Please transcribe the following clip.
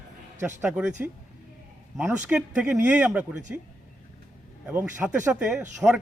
চেষ্টা করেছি, মানুষকে থেকে নিয়েই আমরা করেছি এবং সাথে সাথে।